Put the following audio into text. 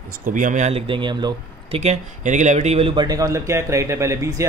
इसको भी हम यहाँ लिख देंगे हम लोग, ठीक है। यानी कि लायबिलिटी की वैल्यू बढ़ने का मतलब क्या है, क्रेडिटर पहले 20,000।